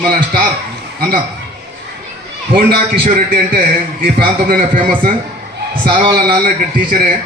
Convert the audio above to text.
మన స్టార్ అన్న హోండా కిషోర్ రెడ్డి అంటే ఈ ప్రాంతంలోనే ఫేమస్. సార్ వాళ్ళ నాన్న ఇక్కడ టీచరే.